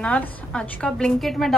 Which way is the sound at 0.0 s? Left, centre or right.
Centre.